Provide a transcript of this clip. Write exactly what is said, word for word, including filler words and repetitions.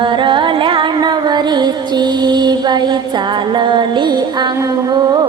वरल्या नवरीची बाई चालली आंघोळ.